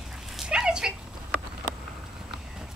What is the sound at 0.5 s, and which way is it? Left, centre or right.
Dog, centre.